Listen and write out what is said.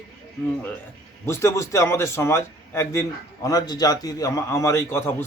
বুঝতে বুঝতে আমাদের সমাজ একদিন অনার্য জাতির আমার এই কথা।